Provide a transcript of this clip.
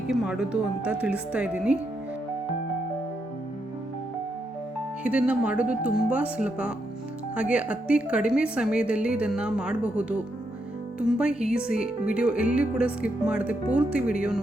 ಹೇಗೆ ಮಾಡೋದು ಅಂತ ತಿಳಿಸ್ತಾ ಇದ್ದೀನಿ. ಇದನ್ನು ಮಾಡೋದು ತುಂಬ ಸುಲಭ, ಹಾಗೆ ಅತಿ ಕಡಿಮೆ ಸಮಯದಲ್ಲಿ ಇದನ್ನು ಮಾಡಬಹುದು. ತುಂಬ ಈಸಿ. ವಿಡಿಯೋ ಎಲ್ಲಿ ಕೂಡ ಸ್ಕಿಪ್ ಮಾಡದೆ ಪೂರ್ತಿ ವಿಡಿಯೋ.